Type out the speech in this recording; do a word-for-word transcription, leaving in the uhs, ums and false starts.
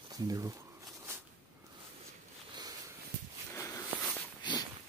देखो।